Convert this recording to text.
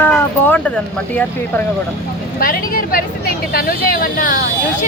బాగుంటుంది అనమాట టీఆర్పీ పరంగా కూడా. భరణి గారి పరిస్థితి ఏంటి? తనుజ ఏమన్నా యూజ్?